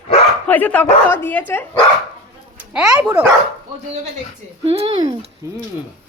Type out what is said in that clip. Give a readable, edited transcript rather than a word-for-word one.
হয়তো তখন ও দিয়েছে। এই বুড়ো। ও জোজোকে দেখছে। হুম।